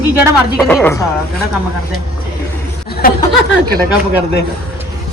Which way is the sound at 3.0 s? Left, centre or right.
Left.